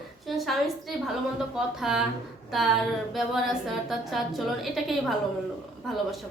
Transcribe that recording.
স্বামী স্ত্রী ভালো মন্দ কথা, তার ব্যবহার আচার, তার চাল চলন, এটাকেই ভালো মন্দ ভালোবাসা।